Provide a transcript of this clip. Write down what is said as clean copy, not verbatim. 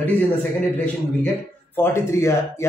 That is, in the second iteration we will get 43